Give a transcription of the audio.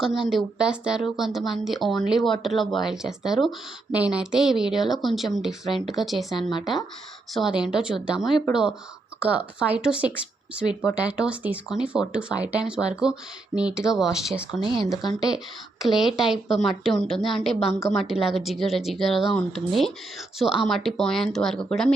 కొంతమంది ఉప్పేస్తారు, కొంతమంది ఓన్లీ వాటర్లో బాయిల్ చేస్తారు. నేనైతే ఈ వీడియోలో కొంచెం డిఫరెంట్గా చేశాను అనమాట. సో అదేంటో చూద్దాము. ఇప్పుడు ఒక 5 to 6 sweet potatoes తీసుకొని 4 to 5 times వరకు నీట్గా వాష్ చేసుకుని, ఎందుకంటే క్లే టైప్ మట్టి ఉంటుంది, అంటే బంక మట్టి లాగా జిగురు జిగురుగా ఉంటుంది. సో ఆ మట్టి పోయేంత వరకు కూడా.